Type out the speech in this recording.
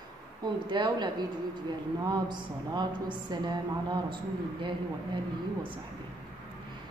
ونبداو la vidéo ديالنا بالصلاة والسلام على رسول الله وآله وصحبه.